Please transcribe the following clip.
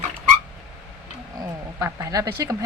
โอ้ไปไปเราไปชิดกำแพ